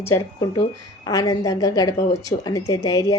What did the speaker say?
జరుపుకుంటూ ఆనందంగా గడపవచ్చు. అంతే ధైర్యాన్ని.